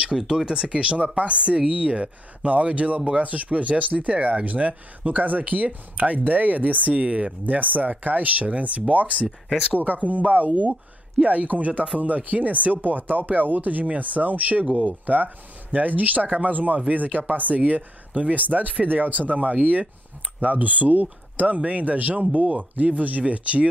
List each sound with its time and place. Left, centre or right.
0.1 s speech: centre
0.5 s speech: right
0.7 s speech: right
7.4 s speech: right
9.8 s speech: right
13.8 s speech: right
21.5 s speech: right